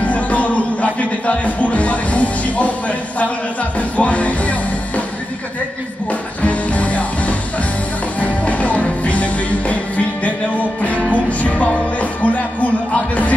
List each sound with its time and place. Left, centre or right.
0.0 s music: left
3.9 s music: left
6.4 s music: left